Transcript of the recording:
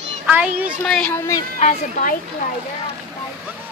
I use my helmet as a bike rider.